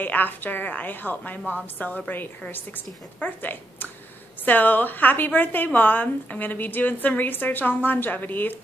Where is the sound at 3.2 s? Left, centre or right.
Left.